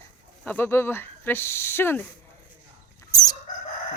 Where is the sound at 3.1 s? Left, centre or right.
Left.